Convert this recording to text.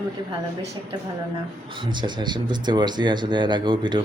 মোটামুটি ভালো, বেশ একটা ভালো না। আচ্ছা, বুঝতে পারছি। আসলে এর আগেও ভিডিও।